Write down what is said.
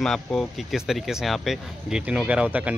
आपको कि किस तरीके से यहाँ पे गेट इन वगैरह होता है।